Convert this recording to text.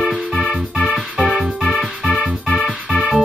(no speech)